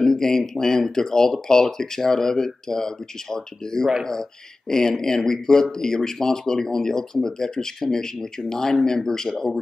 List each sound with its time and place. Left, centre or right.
0.0 s speech: centre